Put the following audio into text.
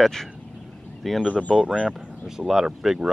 Catch the end of the boat ramp. There's a lot of big